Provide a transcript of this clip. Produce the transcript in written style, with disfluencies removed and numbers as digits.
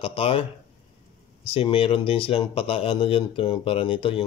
Qatar. Kasi meron din silang ano yun, para nito, yung